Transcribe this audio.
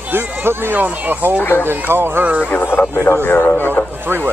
Put me on a hold and then call her. Give us an update on your return. A three-way.